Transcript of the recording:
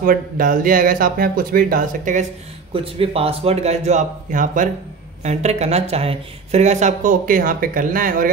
डाल दिया है गाइस। आप यहाँ कुछ भी डाल सकते हैं गाइस, कुछ भी पासवर्ड गाइस जो आप यहाँ पर एंटर करना चाहें। फिर गाइस आपको ओके यहाँ पे करना है। और।